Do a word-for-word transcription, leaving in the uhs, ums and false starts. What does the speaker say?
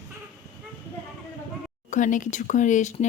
ওখানে কিছুক্ষণ রেস্ট।